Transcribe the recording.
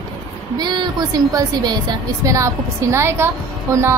बिल्कुल सिंपल सी बेस है, इसमें ना आपको पसीना आएगा और ना।